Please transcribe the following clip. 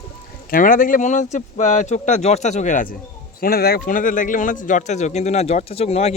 Camera দেখলে মনে হচ্ছে চোখটা জর্চা চোখের আছে। ফোনেতে দেখলে মনে হচ্ছে জর্চা চোখ, কিন্তু না, জর্চা চোখ নয়।